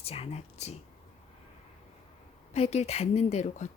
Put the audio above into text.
않았지. 발길 닿는 대로.